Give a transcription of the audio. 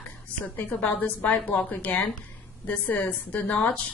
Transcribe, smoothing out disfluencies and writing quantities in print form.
So think about this bite block again. This is the notch.